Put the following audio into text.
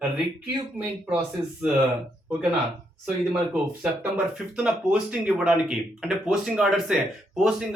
Recruitment process. ఓకేనా? So ఇది మనకు సెప్టెంబర్ 5th posting ఇవ్వడానికి, అంటే పోస్టింగ్ ఆర్డర్సే, పోస్టింగ్.